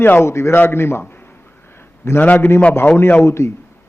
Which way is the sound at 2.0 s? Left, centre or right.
Left.